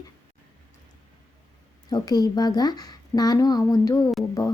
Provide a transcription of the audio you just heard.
Okay, ಇವಾಗ ನಾನು ಆ ಒಂದು.